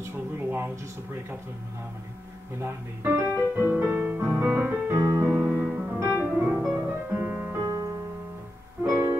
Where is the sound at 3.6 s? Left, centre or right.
Right.